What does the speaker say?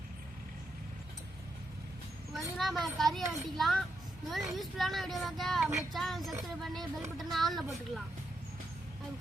பார்த்தீங்கன்னா நம்ம கறியை வெட்டிக்கலாம். இந்த மாதிரி யூஸ்ஃபுல்லான வீடியோ பார்க்க நம்ம சேனல் சப்ஸ்கிரைப் பண்ணி பெல் பட்டனை ஆனில் போட்டுக்கலாம்.